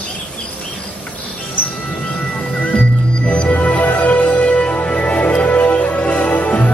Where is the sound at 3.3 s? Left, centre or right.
Left.